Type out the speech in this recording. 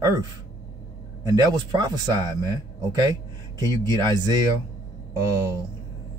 Earth. And that was prophesied, man. Okay? Can you get Isaiah?